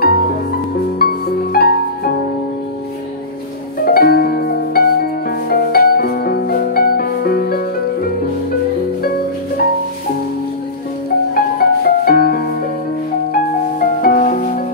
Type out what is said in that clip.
(no speech)